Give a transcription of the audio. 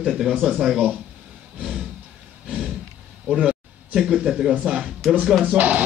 ってやってください。最後俺らチェックってやってください。よろしくお願いします。